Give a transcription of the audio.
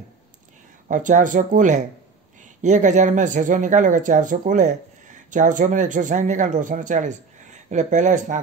और 400 कुल है। 1000 में 600 निकालोगे, 400 कुल है, 400 में 160 निकाल, 240। એટલે પહેલાં સ્નાતક।